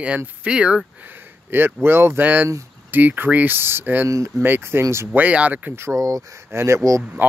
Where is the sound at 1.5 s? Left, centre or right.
Right.